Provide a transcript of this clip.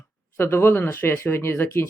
Задоволена, що я сьогодні закінчила.